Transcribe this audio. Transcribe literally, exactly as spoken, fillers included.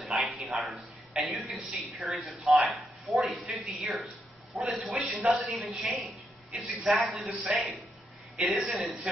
And nineteen hundreds, and you can see periods of time, forty, fifty years, where the tuition doesn't even change. It's exactly the same. It isn't until